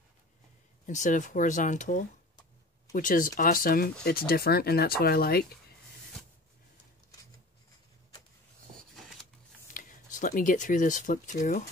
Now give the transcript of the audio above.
instead of horizontal, which is awesome. It's different, and that's what I like. So let me get through this flip through.